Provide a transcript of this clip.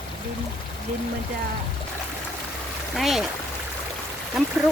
ดินมันจะ นี่ น้ำพรุ